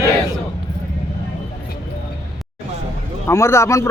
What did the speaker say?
अमरदा, आपण.